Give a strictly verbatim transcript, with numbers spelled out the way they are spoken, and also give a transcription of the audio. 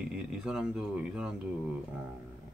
이, 이 사람도 이 사람도 어.